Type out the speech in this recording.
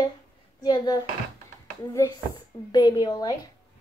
The other, this baby Oleg.